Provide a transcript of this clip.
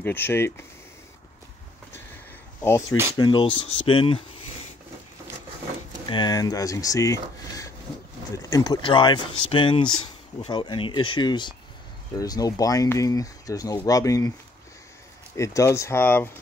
Good shape. All three spindles spin, and as you can see, the input drive spins without any issues. There is no binding, there's no rubbing. It does have